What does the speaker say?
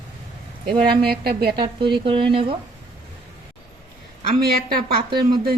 এবার আমি একটা ব্যাটার তৈরি করে নেব। আমি একটা পাত্রের মধ্যে